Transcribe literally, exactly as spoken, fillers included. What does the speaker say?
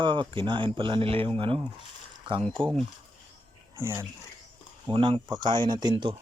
Kinain pala nila yung ano, kangkong. Ayan. Unang pakain natin to.